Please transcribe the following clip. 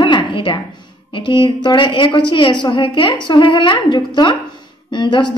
ହେଲା। ଏଇଟା ଏଠି ତଳେ 1 ଅଛି, 100 କେ 100 ହେଲା, ଯୁକ୍ତ 10।